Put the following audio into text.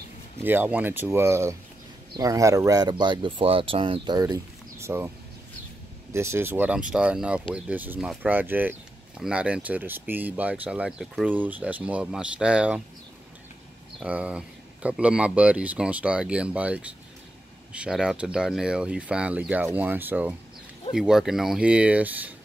Yeah, I wanted to learn how to ride a bike before I turn 30. So this is what I'm starting off with. This is my project. I'm not into the speed bikes. I like to cruise. That's more of my style. A couple of my buddies gonna start getting bikes. Shout out to Darnell. He finally got one, so he working on his.